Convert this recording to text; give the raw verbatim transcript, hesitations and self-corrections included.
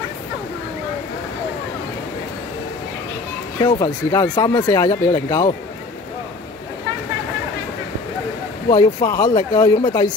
Kelvin 時間三分四十一秒零九。哇！要發下力啊！如果咪第。